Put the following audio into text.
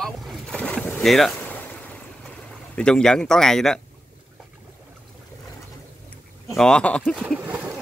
Vậy đó. Thì chung giỡn tối ngày vậy đó. Đó.